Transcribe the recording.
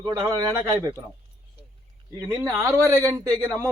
ಕೂಡ ಹೆಣ ಕಾಯ್ಬೇಕು ನಾವು. ಈಗ ನಿನ್ನೆ 6:30 ಗಂಟೆಗೆ ನಮ್ಮ.